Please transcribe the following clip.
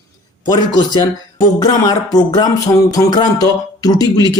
পরের question, programmer programme সংক্রান্ত ত্রুটিগুলিকে